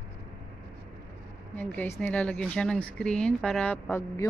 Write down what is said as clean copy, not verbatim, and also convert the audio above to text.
Yan guys, nilalagyan siya ng screen para pag yung